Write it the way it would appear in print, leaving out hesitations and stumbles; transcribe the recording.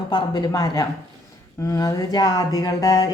പറമ്പിൽ മരം, അത് ജാതികളുടെ.